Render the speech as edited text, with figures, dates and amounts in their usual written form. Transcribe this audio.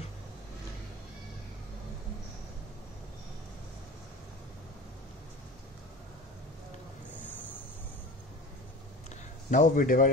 Now we divide.